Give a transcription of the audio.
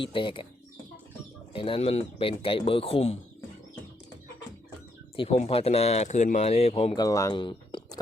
แตกอะ ไอ้นั้นมันเป็นไก่เบอร์คุม ที่ผมพัฒนาคืนมานี่ผมกำลัง